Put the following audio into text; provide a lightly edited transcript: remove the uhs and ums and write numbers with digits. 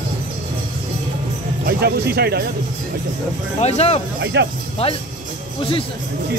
भाई साहब उसी साइड आ जाओ। भाई साहब, भाई साहब, भाई उसी।